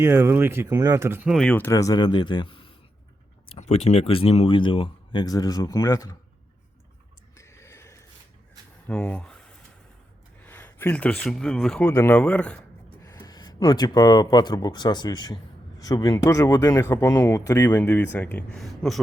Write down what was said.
Є великий акумулятор, ну, його треба зарядити. Потім якось зніму відео, як заряджу акумулятор. О. Фільтр сюди виходить наверх. Ну, типа патрубок всасуючий. Щоб він теж води не хапанув, от рівень, дивіться який. Ну що.